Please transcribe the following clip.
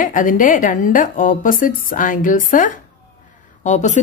അതിന്റെ രണ്ട് opposite angles opposite.